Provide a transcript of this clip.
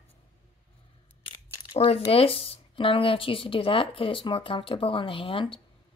Or this, and I'm going to choose to do that because it's more comfortable on the hand.